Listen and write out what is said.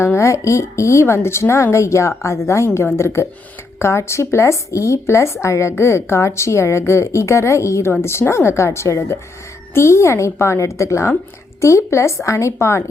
இ ஈ வந்துச்சுன்னா அங்கே யா, அதுதான் இங்கே வந்திருக்கு. காட்சி ப்ளஸ் இ ப்ளஸ் அழகு, காட்சி அழகு. இகர ஈர் வந்துச்சுன்னா அங்கே காட்சி அழகு. தீ அணைப்பான் எடுத்துக்கலாம். தீ ப்ளஸ் அணைப்பான்.